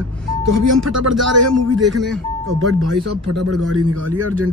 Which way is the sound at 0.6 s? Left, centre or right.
Right.